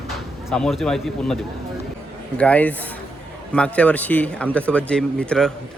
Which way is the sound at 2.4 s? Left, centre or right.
Centre.